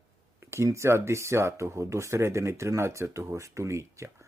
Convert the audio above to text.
кінця X до середини XIII століття.